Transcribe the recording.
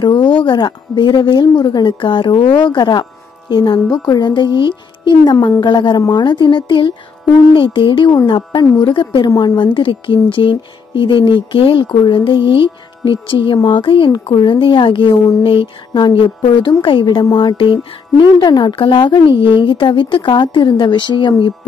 அரோகரா, வீரவேல் முருகனுக்கு அரோகரா. என் அன்பு குழந்தையே, இந்த மங்களகரமான தினத்தில் உன்னை தேடி உன் அப்பன் முருகப்பெருமான் வந்திருக்கின்றேன். இதை நீ கேள் குழந்தையே. நிச்சயமாக என் குழந்தையாகிய உன்னை நான் எப்பொழுதும் கைவிட மாட்டேன். நீண்ட நாட்களாக நீ ஏங்கி தவித்து காத்திருந்த விஷயம்.